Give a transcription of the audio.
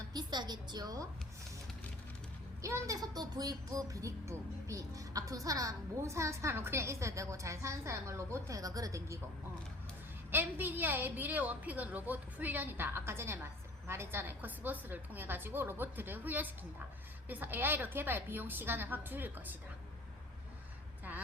비싸겠죠. 이런 데서 또 부익부, 비익부, 아픈 사람, 못 사는 사람은 그냥 있어야 되고 잘 사는 사람은 로봇가 끌어당기고. 엔비디아의 미래 one pick은 로봇 훈련이다. 아까 전에 말했잖아요. 코스모스를 통해 가지고 로봇을 훈련시킨다. 그래서 AI로 개발 비용 시간을 확 줄일 것이다. 자.